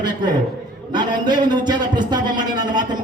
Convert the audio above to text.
ಬೇಕು. ನಾನು ಒಂದೇ ಒಂದು ವಿಚಾರ ಪ್ರಸ್ತಾಪ ಮಾಡಿ ನನ್ನ ಮಾತು.